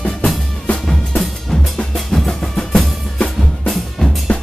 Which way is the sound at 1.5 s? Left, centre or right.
Centre.